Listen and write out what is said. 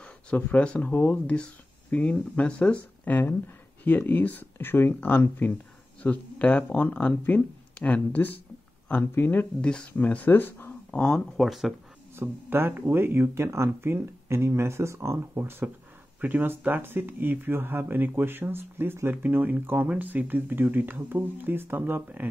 So press and hold this pin message, and here is showing unpin. So tap on unpin and this unpin it this message on WhatsApp. So that way you can unpin any message on WhatsApp. Pretty much that's it. If you have any questions, please let me know in comments. If this video did helpful, please thumbs up and